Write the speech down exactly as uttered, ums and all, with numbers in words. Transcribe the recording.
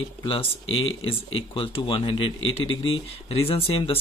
Plus A is equal to one hundred eighty degree. Reason same, the